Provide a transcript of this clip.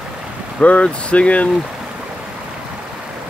Birds singing.